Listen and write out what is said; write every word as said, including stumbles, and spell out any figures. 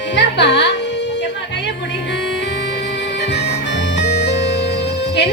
என்னப்பா? ஏம்மா, கைய புடி. என்ன?